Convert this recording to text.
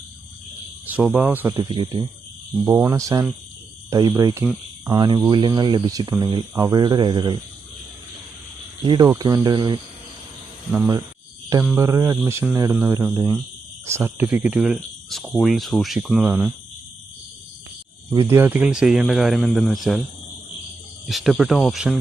സ്വഭാവ certificate, bonus and tie breaking ആനുകൂല്യങ്ങൾ ലഭിച്ചിട്ടുണ്ടെങ്കിൽ അവയുടെ രേഖകൾ. ഈ ഡോക്യുമെൻറ്റുകൾ നമ്മൾ ടെമ്പററി അഡ്മിഷൻ നേടുന്നവരുടെയും സർട്ടിഫിക്കറ്റുകൾ സ്കൂളിൽ സൂക്ഷിക്കുന്നതാണ്. വിദ്യാർത്ഥികൾ ചെയ്യേണ്ട കാര്യം എന്തെന്ന് വെച്ചാൽ, ഇഷ്ടപ്പെട്ട ഓപ്ഷൻ.